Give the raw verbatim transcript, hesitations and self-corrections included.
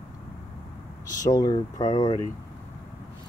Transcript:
Solar priority.